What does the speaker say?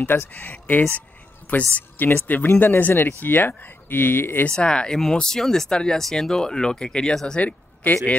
Es pues quienes te brindan esa energía y esa emoción de estar ya haciendo lo que querías hacer, que